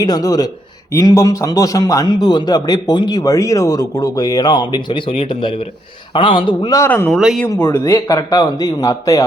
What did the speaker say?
வீடு வந்து ஒரு இன்பம், சந்தோஷம், அன்பு வந்து அப்படியே பொங்கி வழிகிற ஒரு இடம் அப்படின்னு சொல்லிட்டு இருந்தார் இவர். ஆனால் வந்து உள்ளார நுழையும் பொழுதே கரெக்டாக வந்து இவங்க அத்தை.